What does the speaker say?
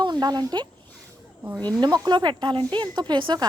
ఉండాలంటే, ఎన్ని మొక్కలు పెట్టాలంటే ఎంతో ప్లేసో.